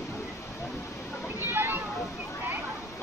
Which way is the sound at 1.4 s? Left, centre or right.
Right.